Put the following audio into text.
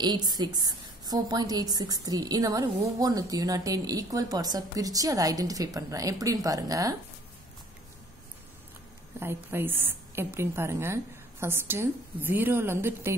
86, 4.863 இந்த மாதிரி ஒவ்வொன்றுத்தையும் நான் 10 ஈக்குவல் பார்ட்ஸாக பிரித்து அதை ஐடென்டிஃபை பண்ணுறேன். எப்படின்னு பாருங்க. லைக்வைஸ் எப்படின்னு பாருங்க. ஃபர்ஸ்ட் 0லேருந்து 10.